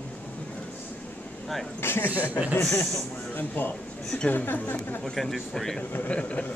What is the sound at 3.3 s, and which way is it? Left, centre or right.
A man's voice, left.